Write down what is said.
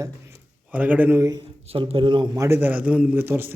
ಹೊರಗಡೆನೂ ಸ್ವಲ್ಪ ಏನೋ ಮಾಡಿದ್ದಾರೆ, ಅದನ್ನು ನಿಮಗೆ ತೋರಿಸ್ತೀನಿ.